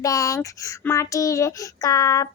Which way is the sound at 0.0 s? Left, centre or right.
Centre.